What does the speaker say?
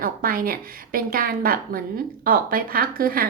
ออกไปเนี่ยเป็นการแบบเหมือนออกไปพักคือห่าง